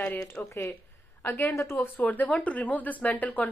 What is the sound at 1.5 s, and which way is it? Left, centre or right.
Speech, left.